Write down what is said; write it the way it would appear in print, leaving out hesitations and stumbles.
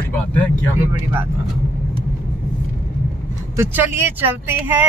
बात है कि हमें बड़ी बात है। तो चलिए चलते हैं।